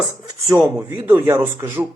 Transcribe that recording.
В цьому відео я розкажу,